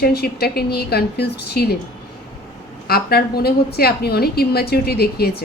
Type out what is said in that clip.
রিলেশনশিপটাকে নিয়ে কনফিউজড ছিলেন, আপনার মনে হচ্ছে আপনি অনেক ইম্যাচিউরিটি দেখিয়েছেন।